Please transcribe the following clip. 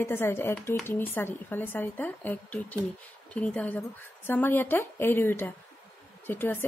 চাৰিটা, 1 2 3 4, ইফালে চাৰিটা, 1 2 3, তিনিটা হৈ যাব। চ' আমাৰ ইয়াতে এই দুয়োটা যিটো আছে।